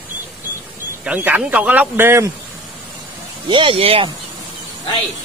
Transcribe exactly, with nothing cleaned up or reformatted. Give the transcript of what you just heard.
Cận cảnh câu cá lóc đêm. Yeah yeah. Đây.